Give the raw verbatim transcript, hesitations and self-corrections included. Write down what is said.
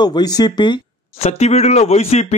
YCP, సత్యవేడులో YCP.